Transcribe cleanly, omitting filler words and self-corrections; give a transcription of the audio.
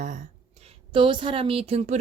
또 사람이 등불을